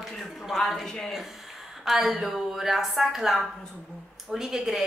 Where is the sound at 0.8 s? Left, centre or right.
Centre.